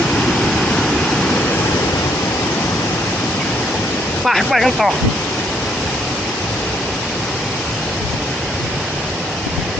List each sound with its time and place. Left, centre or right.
4.3 s speech: centre